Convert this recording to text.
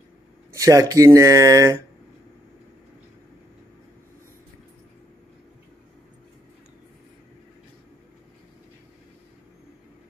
Sakina.